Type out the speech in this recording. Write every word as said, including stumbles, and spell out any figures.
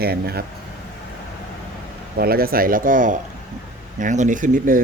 ทนนะครับ ก่อนเราจะใส่แล้วก็ ง้างตัวนี้ขึ้นนิดนึง